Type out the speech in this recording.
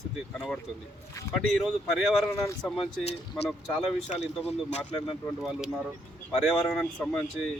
కనబడుతుంది. కాబట్టి ఈరోజు పర్యావరణానికి సంబంధించి మనం చాలా విషయాలు ఇంతకుముందు మాట్లాడినటువంటి వాళ్ళు ఉన్నారు. పర్యావరణానికి సంబంధించి.